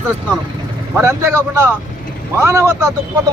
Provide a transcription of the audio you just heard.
మరి అంతేకాకుండా మానవతా దృక్పథం.